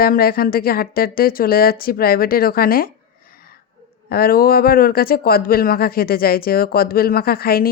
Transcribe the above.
আমরা এখান থেকে হাঁটতে হাঁটতে চলে যাচ্ছি প্রাইভেটের ওখানে। আবার ও আবার ওর কাছে কদবেল মাখা খেতে চাইছে, ও কদবেল মাখা খায়নি।